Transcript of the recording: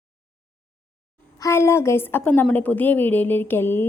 Hello guys, അപ്പം നമ്മുടെ പുതിയ വീഡിയോയിലേക്ക്.